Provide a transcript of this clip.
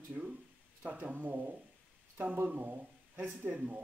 To stutter more, stumble more, hesitate more.